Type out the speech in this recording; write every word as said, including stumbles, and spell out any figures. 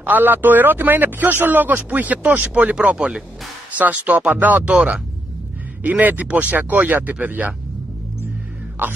Αλλά το ερώτημα είναι ποιος ο λόγος που είχε τόση πολύ πρόπολη. Σας το απαντάω τώρα. Είναι εντυπωσιακό γιατί, παιδιά.